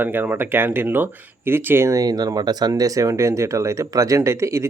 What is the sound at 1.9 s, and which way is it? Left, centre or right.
Speech, right.